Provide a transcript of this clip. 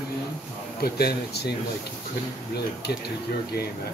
But then it seemed like you couldn't really get to your game.